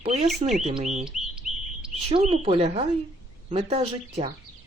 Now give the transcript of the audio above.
Пояснити мені, в чому полягає мета життя?